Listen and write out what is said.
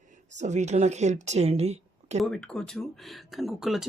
So వీటిలో నాకు help చేయండి. ఓకే, పెట్టుకోవచ్చు, కానీ కుక్కలు వచ్చి.